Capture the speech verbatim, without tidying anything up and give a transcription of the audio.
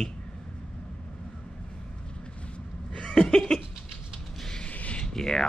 Yeah.